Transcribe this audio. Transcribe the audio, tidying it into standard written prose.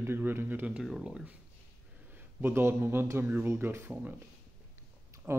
Integrating it into your life. But that momentum you will get from it.